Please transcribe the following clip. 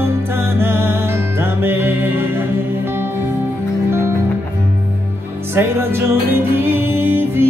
Lontana da me, sei ragione di